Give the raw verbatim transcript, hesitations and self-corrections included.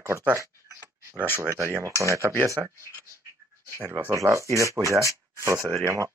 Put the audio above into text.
Cortar. La sujetaríamos con esta pieza en los dos lados y después ya procederíamos.